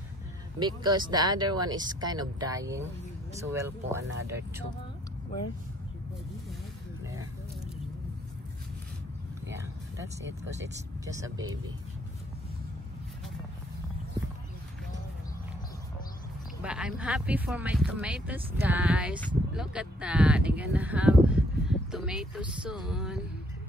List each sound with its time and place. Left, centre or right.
0.6 s speech: centre
10.2 s speech: right
11.1 s speech: centre
11.4 s speech: right
16.6 s speech: centre